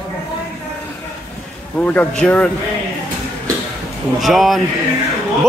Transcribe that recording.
We got Jared and John.